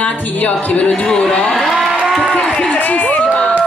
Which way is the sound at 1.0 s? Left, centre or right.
Left.